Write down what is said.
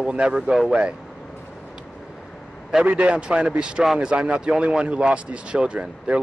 Will never go away. Every day I'm trying to be strong, as I'm not the only one who lost these children. Their